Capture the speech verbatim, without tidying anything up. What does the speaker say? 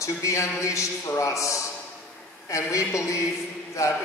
To be unleashed for us. And we believe that.